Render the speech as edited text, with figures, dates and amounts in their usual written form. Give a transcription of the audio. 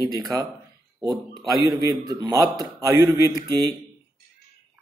देखा और आयुर्वेद, मात्र आयुर्वेद के।